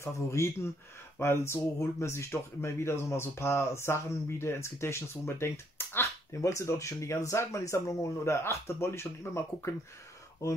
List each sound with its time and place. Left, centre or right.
0.0 s speech: left